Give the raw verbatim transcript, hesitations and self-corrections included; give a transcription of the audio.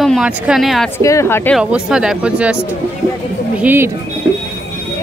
মাঝখানে আজকের হাটের অবস্থা দেখো, জাস্ট ভিড়।